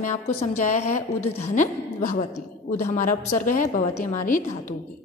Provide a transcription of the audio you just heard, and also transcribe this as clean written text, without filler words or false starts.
मैं आपको समझाया है उद धन भवती, उद हमारा उपसर्ग है, भवती हमारी धातु।